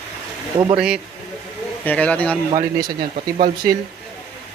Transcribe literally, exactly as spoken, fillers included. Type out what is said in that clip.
Overheat. Kaya kailangan malinisan yan. Pati valve seal.